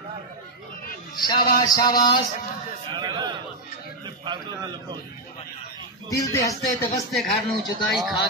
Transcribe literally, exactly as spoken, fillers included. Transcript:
शाबाश शाबाश। दिल दे हसदे ते वसदे घर नूं जुदाई खा।